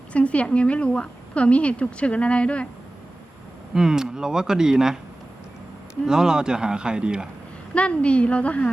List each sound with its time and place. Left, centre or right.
0.1 s a woman's voice: centre
3.8 s speech: centre
6.1 s speech: centre
7.7 s a woman's voice: centre